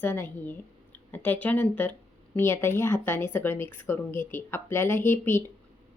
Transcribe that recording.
नाही आहे. त्याच्यानंतर मी आता हे हाताने सगळं मिक्स करून घेते. आपल्याला हे पीठ.